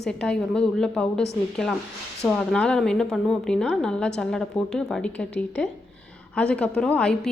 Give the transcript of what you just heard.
Set ஆகி வரும்போது உள்ளே பவுடர்ஸ் நிற்கலாம். ஸோ அதனால் நம்ம என்ன பண்ணுவோம் அப்படின்னா நல்லா சல்லடை போட்டு வடிகட்டிட்டு அதுக்கப்புறம் ஐபி.